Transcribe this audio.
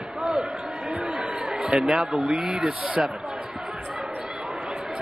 And now the lead is 7.